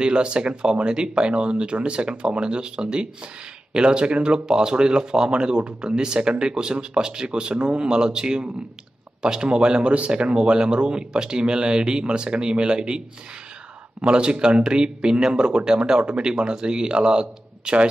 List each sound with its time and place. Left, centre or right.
0.0 s speech: right
14.0 s speech: right